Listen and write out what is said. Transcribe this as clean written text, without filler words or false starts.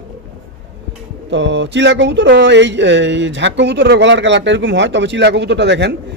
তো চিলা কবুতর এই ঝাঁক কবুতরের গলার কালারটা এরকম হয়, তবে চিলা কবুতরটা দেখেন।